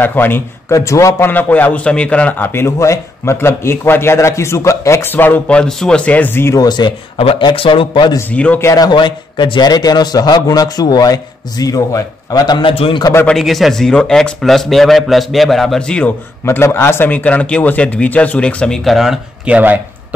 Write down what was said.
રાખવાની કે જો આપણને કોઈ આવું સમીકરણ આપેલું હોય, મતલબ એક વાત યાદ રાખીશું કે એક્સ વાળું પદ શું હશે? ઝીરો હશે. હવે એક્સ વાળું પદ ઝીરો ક્યારે હોય? કે જ્યારે તેનો સહગુણક શું હોય? ઝીરો હોય. હવે તમને જોઈને ખબર પડી ગઈ છે, 0 x plus 2 y plus 2 બરાબર 0. મતલબ આ સમીકરણ કેવું હશે? દ્વિચલ સુરેખ સમીકરણ કહેવાય.